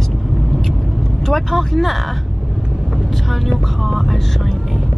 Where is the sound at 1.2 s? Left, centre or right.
Centre.